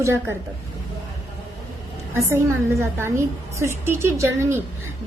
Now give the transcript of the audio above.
पूजा करतात असंही मानलं जातं. आणि सृष्टीची जननी.